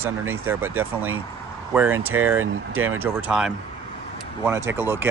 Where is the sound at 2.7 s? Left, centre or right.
Right.